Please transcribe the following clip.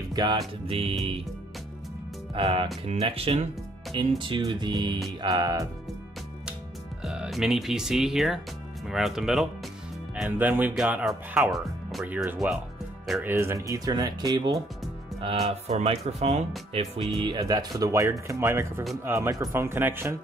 We've got the connection into the mini PC here, coming right out the middle. And then we've got our power over here as well. There is an Ethernet cable for microphone, if we that's for the wired microphone connection.